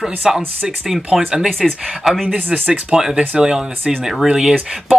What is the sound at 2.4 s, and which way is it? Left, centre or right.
Speech, right.